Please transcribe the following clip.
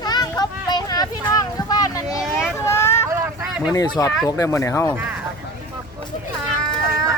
เขาไปหาพี่น้องอยู่บ้านนั่นนี่ มื้อนี้สอบตกได้มื้อนี้เฮา ขอบคุณค่ะ